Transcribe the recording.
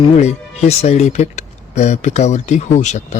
हे side effect पिकावरती होऊ शकतात.